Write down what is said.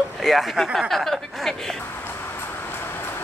Yeah. Okay.